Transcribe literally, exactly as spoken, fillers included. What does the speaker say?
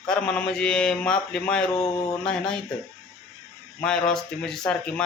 करमाना म्हणजे मग आपली मायरो नाही ना इथं. मायरो असते म्हणजे सारखी.